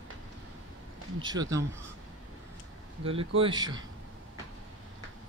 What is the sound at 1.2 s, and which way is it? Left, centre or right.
Speech, centre.